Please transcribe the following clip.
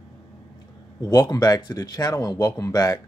Welcome back to the channel and welcome back